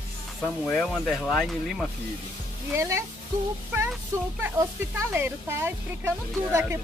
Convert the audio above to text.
Samuel underline Lima Filho. E ele é super, super hospitaleiro, tá explicando tudo aqui.